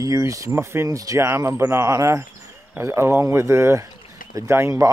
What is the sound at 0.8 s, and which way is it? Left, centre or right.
Speech, right.